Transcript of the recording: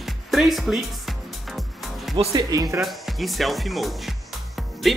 Três cliques, você entra em Selfie Mode.